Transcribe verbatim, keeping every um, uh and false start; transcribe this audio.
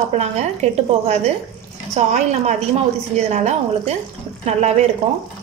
சாப்பிட்லாங்க, கெட்டு போகாது. So oil நம்ம அதிகமாக ஊற்றி செஞ்சதுனால உங்களுக்கு நல்லாவே இருக்கும்.